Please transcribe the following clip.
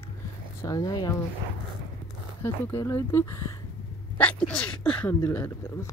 Soalnya yang 1 kilo itu alhamdulillah.